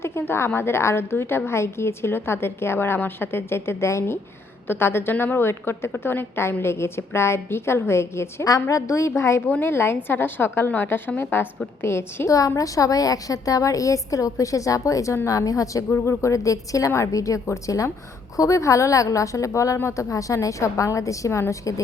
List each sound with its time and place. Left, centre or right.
0.0 s a woman's voice: left
12.5 s a woman's voice: left
15.9 s a woman's voice: left